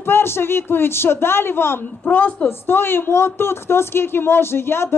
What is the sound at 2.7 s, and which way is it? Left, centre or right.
Speech, left.